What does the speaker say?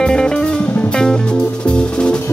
(no speech)